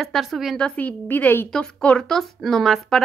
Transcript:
Estar subiendo así videitos cortos, nomás para